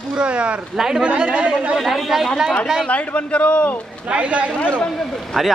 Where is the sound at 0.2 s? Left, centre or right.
Right.